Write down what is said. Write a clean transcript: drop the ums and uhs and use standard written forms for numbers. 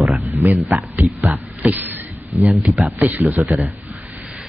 Orang minta dibaptis. Yang dibaptis loh, saudara.